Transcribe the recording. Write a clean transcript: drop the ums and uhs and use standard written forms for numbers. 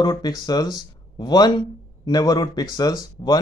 Pixels, 1 neighborhood pixels, 1